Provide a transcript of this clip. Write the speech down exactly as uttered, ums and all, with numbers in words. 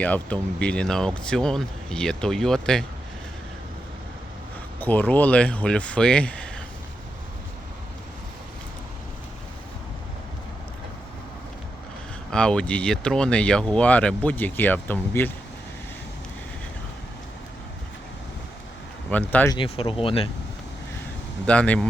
Автомобілі на аукціон, є Тойоти, Короли, Гольфи. Ауді, Єтрони, Ягуари, будь-який автомобіль. Вантажні фургони. В даний